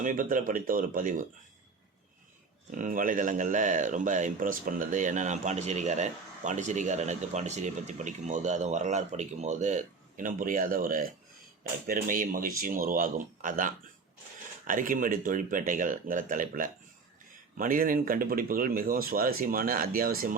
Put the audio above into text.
சமீபத்தில் படித்த ஒரு பதிவு வலைதளங்களில் ரொம்ப இம்ப்ரெஸ் பண்ணது. ஏன்னா நான் பாண்டிச்சேரிக்காரன். பாண்டிச்சேரிக்காரனுக்கு பாண்டிச்சேரியை பற்றி படிக்கும்போது, அதுவும் வரலாறு படிக்கும்போது இனம் புரியாத ஒரு பெருமையும் மகிழ்ச்சியும் உருவாகும். அதான் அரிக்கமேடு தொழிற்பேட்டைகள்ங்கிற தலைப்பில் மனிதனின் கண்டுபிடிப்புகள் மிகவும் சுவாரஸ்யமான அத்தியாவசியமான.